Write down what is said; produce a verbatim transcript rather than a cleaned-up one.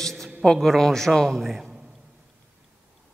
Pogrążony.